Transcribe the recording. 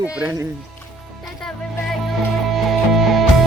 Tata, bye bye.